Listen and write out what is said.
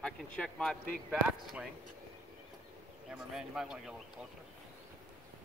I can check my big backswing. Cameraman, you might want to get a little closer.